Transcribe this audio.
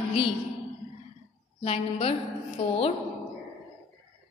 Line number 4.